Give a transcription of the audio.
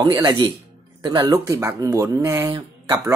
Có nghĩa là gì? Tức là lúc thì bác muốn nghe cặp loa.